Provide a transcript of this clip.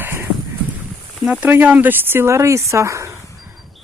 На трояндочці Лариса.